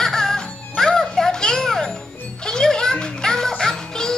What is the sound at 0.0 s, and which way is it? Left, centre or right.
Music, centre.